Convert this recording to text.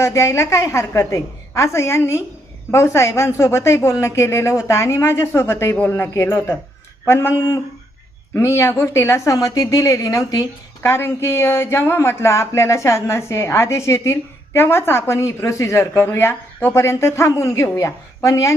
द्यायला काय हरकत आहे, असं यांनी भाऊसाहेबांसोबतही बोलणं केलेलं होतं आणि माझ्यासोबतही बोलणं केलं होतं. पण मग मी या गोष्टीला सहमती दिलेली नव्हती, कारण की जेव्हा म्हटलं आपल्याला शासनाचे आदेश येतील तेव्हाच आपण ही प्रोसिजर करूया, तोपर्यंत थांबून घेऊया. पण या.